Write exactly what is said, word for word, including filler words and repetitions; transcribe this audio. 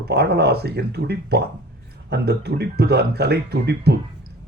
பாடலாசிரியன் துடிப்பான். அந்த துடிப்பு தான் கலை துடிப்பு.